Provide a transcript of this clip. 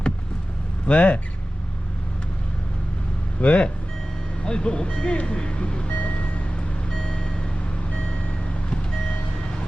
왜? 왜? 아니, 너 어떻게 해서 이렇게 됐어?